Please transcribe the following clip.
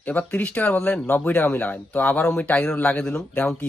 এবার 30 টাকার বদলে 90 টাকা আমি লাগাইম। তো আবারও মুই টাইগার লাগিয়ে দিলুম, দেখো কি।